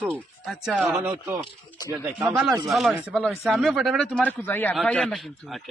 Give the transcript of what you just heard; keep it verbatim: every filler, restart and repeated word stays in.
আচ্ছা। তখন তো না, ভালো হয়েছে, ভালো হয়েছে, ভালো হয়েছে। আমিও ফেটে ফেটে তোমার খুঁজাই আর পাই না কিন্তু। আচ্ছা।